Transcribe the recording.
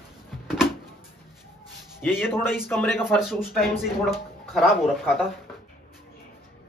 ये थोड़ा इस कमरे का फर्श उस टाइम से थोड़ा खराब हो रखा था।